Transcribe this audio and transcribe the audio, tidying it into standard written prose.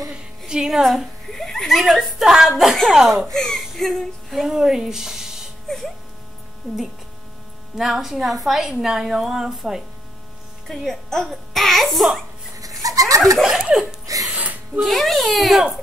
Gina. Gina, stop now. Oh, shh. Now she's not fighting. Now you don't want to fight. Because you're ugly ass. Give me it. No.